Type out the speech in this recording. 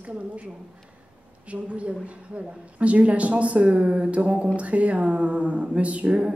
Maintenant, j'en bouillonne, voilà. J'ai eu la chance de rencontrer un monsieur.